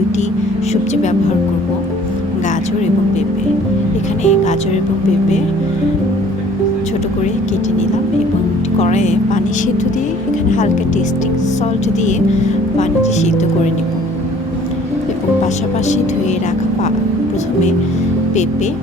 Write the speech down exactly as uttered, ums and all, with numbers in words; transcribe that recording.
দুটি সবজি ব্যবহার করব, গাজর এবং পেঁপে। এখানে গাজর এবং পেঁপে ছোট করে কেটে নিলাম এবং কড়াইয়ে পানি সিদ্ধ দিয়ে এখানে হালকা টেস্টিং সল্ট দিয়ে পানিটি সিদ্ধ করে নিব এবং পাশাপাশি ধুয়ে রাখা প্রথমে পেঁপে।